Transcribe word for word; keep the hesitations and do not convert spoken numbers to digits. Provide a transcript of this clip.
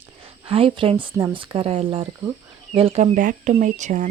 Hi friends, ನಮಸ್ಕಾರ ಎಲ್ಲರಿಗೂ. Welcome back to my channel.